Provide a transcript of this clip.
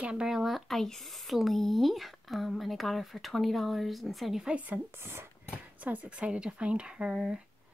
Gabriella Isley, and I got her for $20.75. So I was excited to find her.